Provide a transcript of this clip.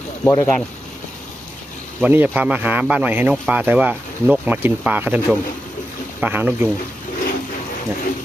บ่อเดียวกัน วันนี้จะพามาหาบ้านใหม่ให้น้องปลาแต่ว่านกมากินปลาครับท่านผู้ชม ปลาหางนกยุง เนี่ย